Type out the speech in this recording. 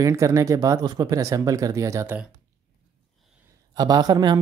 Paint करने के बाद उसको फिर असेंबल कर दिया जाता है। अब आखिर में हम